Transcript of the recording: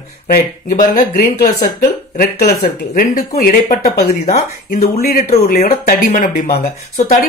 Right, இங்க பாருங்க, green colour circle, red colour circle ரெண்டுக்கும் இடைப்பட்ட பகுதி தான் இந்த உள்ளீடற்ற உருளையோட தடிமன் அப்படிம்பாங்க. சோ தடிமன்.